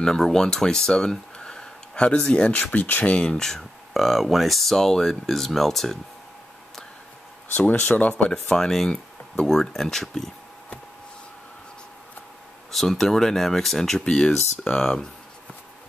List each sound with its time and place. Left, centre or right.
0.0 s speech: centre
2.6 s speech: left
3.2 s speech: centre
7.5 s speech: left
8.3 s speech: centre
12.7 s speech: centre